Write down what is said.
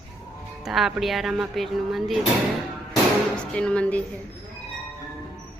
તો આ આપણી આ રામાપીરનું મંદિર છે, બહુ મસ્તીનું મંદિર છે.